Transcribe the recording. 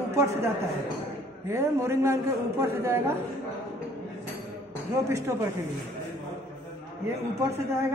ऊपर से जाता है, ये मूरिंग लाइन के ऊपर से जाएगा रोप स्टॉपर के लिए, ये ऊपर से जाएगा।